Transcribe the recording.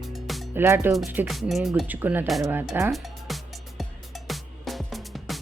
ఇలా ట్యూబ్ స్టిక్స్ని గుచ్చుకున్న తర్వాత.